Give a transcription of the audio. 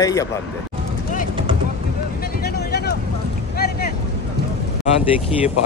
है या बंद है। हाँ देखिए।